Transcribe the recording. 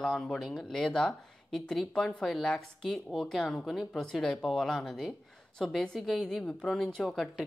Onboarding, లేదా ఈ 3.5 ల్యాక్స్కి okay అనుకుని ప్రొసీడ్ అయిపోవాలా అన్నది. సో బేసిక్గా ఇది విప్రో నుంచి ఒక ట్రిక్.